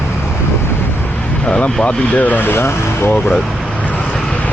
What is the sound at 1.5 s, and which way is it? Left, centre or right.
Speech, left.